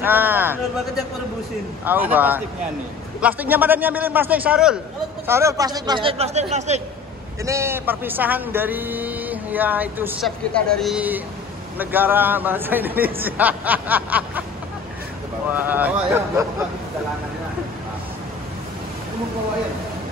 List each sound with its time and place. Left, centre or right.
0.0 s a sound: centre
1.9 s speech: centre; by 6.8 s right
7.4 s speech: centre
15.5 s speech: centre